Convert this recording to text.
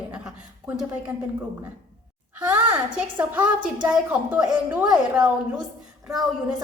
นะคะ ควรจะไปกันเป็นกลุ่มนะ 5. เช็คสภาพจิตใจของตัวเองด้วย เราอยู่ใน